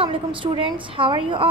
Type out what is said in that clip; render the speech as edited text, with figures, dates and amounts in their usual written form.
Assalamualaikum students, how are you all?